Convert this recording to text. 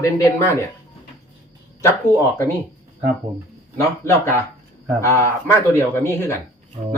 เด่นๆมาเนี่ย จับคู่ออกก็มี ครับผม เนาะแล้วก็ ครับ มาตัวเดียวก็มีคือกัน อ๋อ